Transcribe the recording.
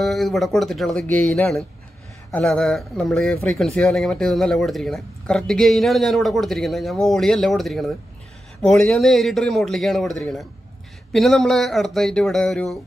ഇവിടെ കൊടുത്തിട്ടുള്ളത് ഗെയിനാണ്, അല്ലാതെ നമ്മൾ ഫ്രീക്വൻസിയോ അല്ലെങ്കിൽ മറ്റേതൊന്നല്ല കൊടുത്തിരിക്കുന്നത്. കറക്റ്റ് ഗെയിനാണ് ഞാനിവിടെ കൊടുത്തിരിക്കുന്നത്. ഞാൻ വോളിയല്ല കൊടുത്തിരിക്കുന്നത്. വോളി ഞാൻ നേരിട്ട് റിമോട്ടിലേക്കാണ് കൊടുത്തിരിക്കുന്നത്. പിന്നെ നമ്മൾ അടുത്തായിട്ട് ഇവിടെ ഒരു